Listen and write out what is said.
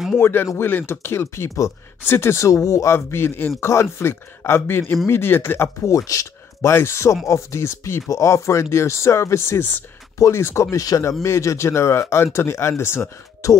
More than willing to kill people. Citizens who have been in conflict have been immediately approached by some of these people offering their services. Police Commissioner Major General Anthony Anderson told.